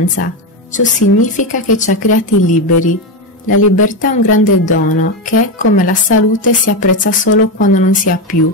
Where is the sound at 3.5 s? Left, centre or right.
Left.